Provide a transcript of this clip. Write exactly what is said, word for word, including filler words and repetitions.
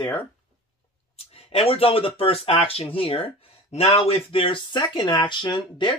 There. And we're done with the first action here. Now with their second action, they're